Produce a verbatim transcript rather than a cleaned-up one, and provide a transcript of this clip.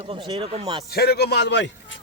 সেই রকম মাছ, সেরকম মাছ ভাই।